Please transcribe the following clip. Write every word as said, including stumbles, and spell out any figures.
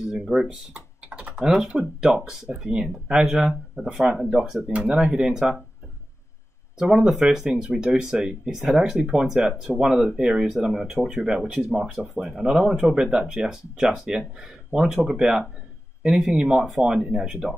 And groups. And I'll just put docs at the end, Azure at the front and docs at the end. Then I hit enter. So one of the first things we do see is that actually points out to one of the areas that I'm going to talk to you about, which is Microsoft Learn. And I don't want to talk about that just, just yet. I want to talk about anything you might find in Azure Docs.